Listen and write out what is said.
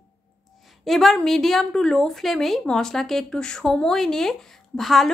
এবার medium to low ফ্লেমেই মশলাকে একটু সময় নিয়ে ভালো